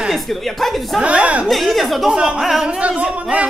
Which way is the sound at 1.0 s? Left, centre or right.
Right.